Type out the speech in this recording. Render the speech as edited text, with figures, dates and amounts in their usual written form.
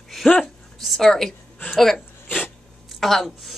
Sorry. Okay.